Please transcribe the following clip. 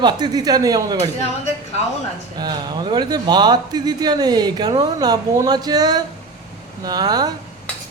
ভাতৃদ্বিতীয়া নেই আমাদের বাড়িতে। আমাদের খাওন আছে। হ্যাঁ, আমাদের বাড়িতে ভাতৃদ্বিতীয়া নেই। কেন না বোন আছে না।